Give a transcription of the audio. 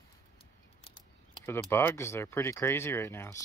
For the bugs, they're pretty crazy right now.